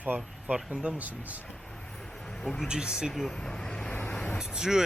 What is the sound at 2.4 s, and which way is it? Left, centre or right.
Speech, centre.